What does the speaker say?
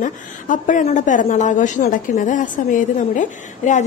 അപ്പോഴാണ് അവിടെ പിറന്നാൾ ആഘോഷം നടക്കുന്നത്. ആ സമയത്ത് നമ്മുടെ രാജ